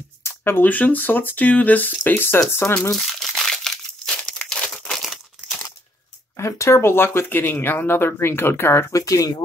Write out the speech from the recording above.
Evolutions. So let's do this base set Sun and Moon. I have terrible luck with getting another green code card, with getting